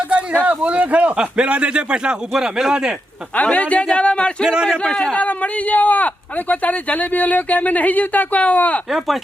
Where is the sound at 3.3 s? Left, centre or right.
Left.